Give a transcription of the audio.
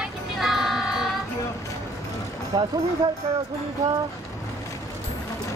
자, 손인사 할까요? 손인사.